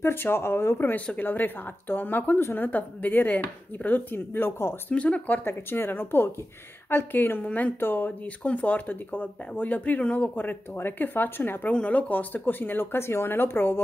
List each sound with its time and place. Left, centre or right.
0.0 s speech: left
4.9 s speech: centre
5.4 s speech: left
11.7 s speech: centre